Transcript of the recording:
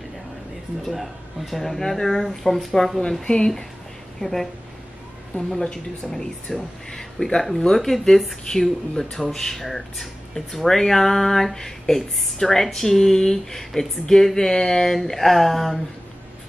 Another from Sparkle and Pink. Here, back. I'm gonna let you do some of these too. We got, look at this cute little shirt. It's rayon, it's stretchy, it's giving.